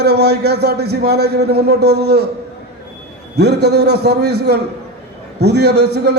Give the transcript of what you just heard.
KSRTC management മുന്നോട്ട് വന്നത്. ദീർഘദൂര സർവീസുകൾ, പുതിയ ബസ്സുകൾ.